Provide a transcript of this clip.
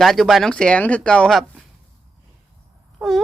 การอยู่บ้านน้องแสงคือเก่าครับ โอ้